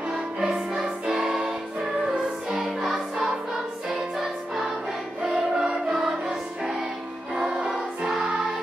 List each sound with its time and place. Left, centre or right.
0.5 s music: centre
2.5 s music: centre